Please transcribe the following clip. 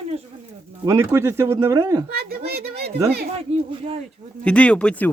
Вони котяться в одне время? Диви, диви, Да? 2 дні гуляють в одне. Іди його поцюхай.